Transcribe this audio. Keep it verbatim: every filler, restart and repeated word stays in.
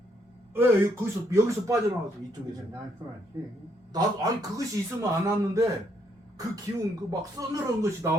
예, 거기서 여기서 빠져나와서 이쪽에서. 날 거같이. 나 아니 그것이 있으면 안 왔는데 그 기운 그 막 서늘한 것이 나.